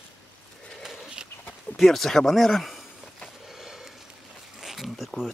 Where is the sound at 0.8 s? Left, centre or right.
Centre.